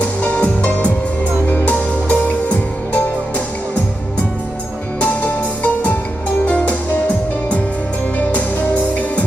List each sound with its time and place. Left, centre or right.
0.0 s music: left
4.9 s music: left
6.5 s music: left